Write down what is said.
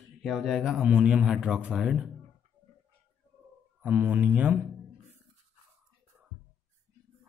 क्या हो जाएगा? Ammonium hydroxide, ammonium.